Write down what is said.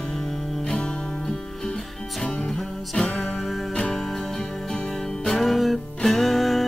Tro hans.